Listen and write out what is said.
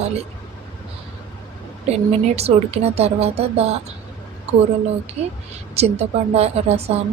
10 minutes ఉడికిన తర్వాత కూరలోకి చింతపండు రసాన్ని.